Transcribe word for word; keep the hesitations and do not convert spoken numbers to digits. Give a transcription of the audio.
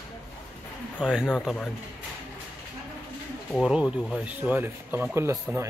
هاي هنا طبعا ورود وهاي السوالف، طبعا كلها صناعي.